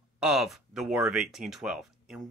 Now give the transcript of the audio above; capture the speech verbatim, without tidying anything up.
of the War of eighteen twelve. And